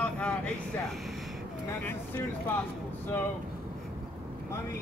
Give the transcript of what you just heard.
ASAP, and that's as soon as possible. So, let me.